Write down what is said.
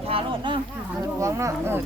ผ่าโลดเนาะ หลวงเนาะ